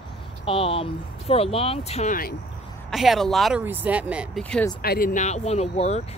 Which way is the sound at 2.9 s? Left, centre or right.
Centre.